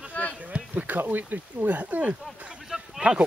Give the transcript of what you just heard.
We can't cope.